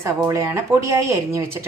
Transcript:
സവോളയാണ് പൊടിയായി അരിഞ്ഞു വെച്ചിട്ടുണ്ട്.